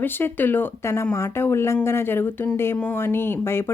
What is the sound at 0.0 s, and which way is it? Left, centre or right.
Speech, left.